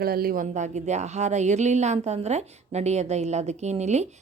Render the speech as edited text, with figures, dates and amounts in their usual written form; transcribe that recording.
ಒಂದಾಗಿದೆ. ಆಹಾರ ಇರಲಿಲ್ಲ ಅಂತಂದರೆ ನಡೆಯೋದೇ ಇಲ್ಲ. ಅದಕ್ಕೇನಿಲ್ಲಿ.